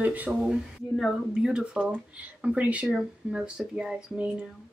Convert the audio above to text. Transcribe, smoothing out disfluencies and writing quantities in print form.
So, you know, beautiful. I'm pretty sure most of you guys may know.